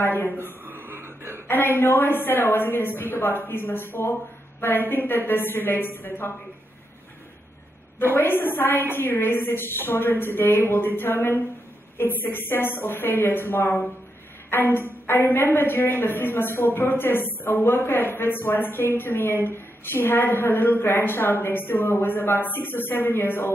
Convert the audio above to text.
Guardians. And I know I said I wasn't going to speak about Fees Must Fall, but I think that this relates to the topic. The way society raises its children today will determine its success or failure tomorrow. And I remember during the Fees Must Fall protests, a worker at Wits once came to me and she had her little grandchild next to her who was about 6 or 7 years old.